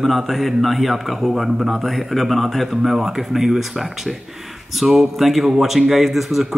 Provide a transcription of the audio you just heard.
बनाता है, ना ही आपका होगार्डन बनाता है। अगर बनाता है तो मैं वाकिफ़ नहीं हूँ इस फैक्ट से। So thank you for watching guys, this was a